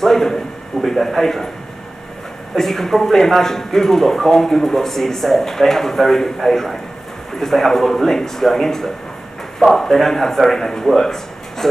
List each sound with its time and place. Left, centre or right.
0.0 s speech: centre
2.5 s speech: centre